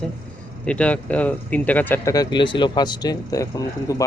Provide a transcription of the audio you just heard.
এটা 3 টাকা 4 টাকা কিলো ছিল ফার্স্টে, তো এখন কিন্তু।